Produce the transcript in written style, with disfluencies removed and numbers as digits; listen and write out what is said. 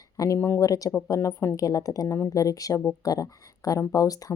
आणि मग वरच्या पप्पांना फोन केला, तर त्यांना म्हटलं रिक्षा बुक करा, कारण पाऊस.